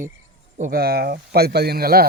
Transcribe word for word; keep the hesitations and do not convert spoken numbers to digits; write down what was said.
ఒక పది పదిహేను గల.